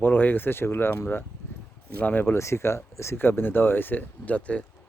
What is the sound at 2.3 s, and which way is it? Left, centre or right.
Speech, left.